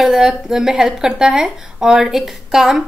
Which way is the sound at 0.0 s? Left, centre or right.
Centre.